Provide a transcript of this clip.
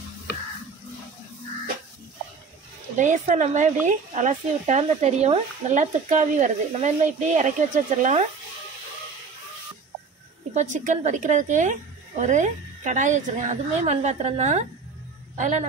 லேசாக நம்ம இப்படி அலசி விட்டால் அந்த தெரியும், நல்லா திக்காவி வருது. நம்ம இன்னும் இப்படி இறக்கி வச்சிடலாம். இப்போ சிக்கன் பொரிக்கிறதுக்கு ஒரு கடாய் வச்சுருக்கேன். அதுவுமே மண் பாத்திரம் தான். அதில்.